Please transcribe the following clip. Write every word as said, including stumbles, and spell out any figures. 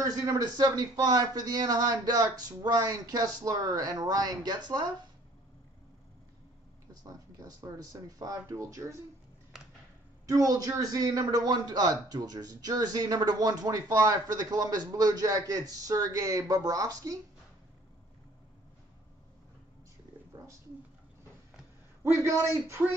Jersey number to seventy-five for the Anaheim Ducks, Ryan Kesler and Ryan Getzlaf. Getzlaf and Kesler to seventy-five, dual jersey. Dual jersey number to one, uh, dual jersey, jersey number to one twenty-five for the Columbus Blue Jackets, Sergei Bobrovsky. Sergei Bobrovsky. We've got a pre.